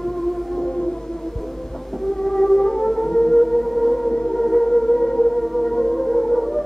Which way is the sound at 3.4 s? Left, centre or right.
Centre.